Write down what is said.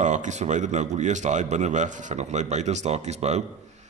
Hakies verwyder nou. Ek wil eers daai binne weg, ek gaan nog daai buitenste hakies behou.